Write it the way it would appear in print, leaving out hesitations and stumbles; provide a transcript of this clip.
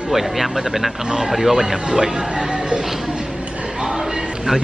ป่วยพี่อ้ำก็จะไปนั่งข้างนอกพอดีว่าวันนี้ป่วย เอา